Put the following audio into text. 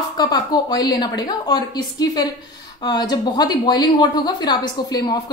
Cup आपको oil लेना पड़ेगा और इसकी फिर जब बहुत ही बॉइलिंग हॉट होगा फिर आप इसको फ्लेम ऑफ।